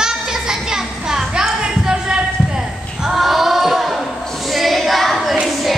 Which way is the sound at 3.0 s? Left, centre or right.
Centre.